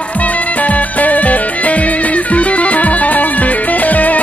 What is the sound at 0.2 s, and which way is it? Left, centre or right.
Music, left.